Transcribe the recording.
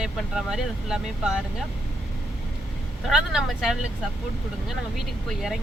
பண்ணுற மாதிரி அதை ஃபுல்லாமே பாருங்கள். தொடர்ந்து நம்ம சேனலுக்கு சப்போர்ட் கொடுங்க. நாங்கள் வீட்டுக்கு போய் இறங்கி.